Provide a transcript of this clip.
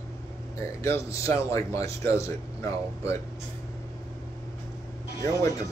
It doesn't sound like much, does it? No, but you know what the